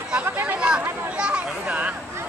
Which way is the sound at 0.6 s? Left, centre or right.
Centre.